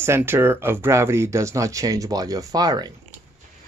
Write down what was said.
Center of gravity does not change while you're firing.